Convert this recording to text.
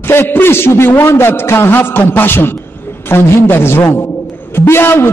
A priest should be one that can have compassion on him that is wrong. Bear with